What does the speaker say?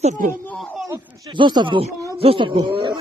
Zostaw go! Zostaw go! Zostaw go!